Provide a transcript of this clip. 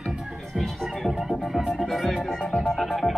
Космическая. Вторая космическая.